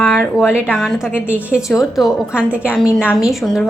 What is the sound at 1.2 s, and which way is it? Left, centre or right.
Speech, right.